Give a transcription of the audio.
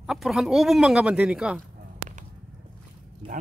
앞으로 한 5분만 가면 되니까.